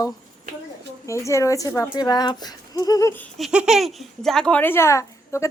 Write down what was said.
এই যে রয়েছে, বাপরে বাপ। যা ঘরে যা, তোকে।